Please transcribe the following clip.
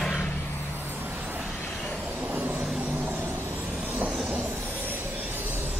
(no speech)